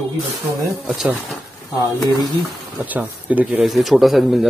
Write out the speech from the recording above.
होगी बच्चों में। अच्छा। हाँ ये भी जी। अच्छा, ये देखिए गाइस, ये छोटा साइज मिल जाएगा।